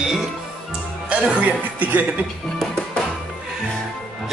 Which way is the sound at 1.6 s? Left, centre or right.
Right.